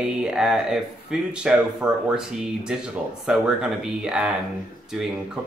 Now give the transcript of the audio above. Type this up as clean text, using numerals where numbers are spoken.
A food show for RTE Digital. So we're going to be doing